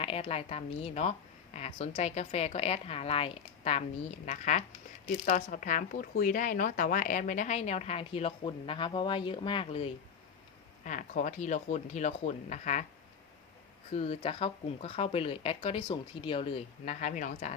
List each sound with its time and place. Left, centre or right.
0.0 s speech: left
13.9 s speech: left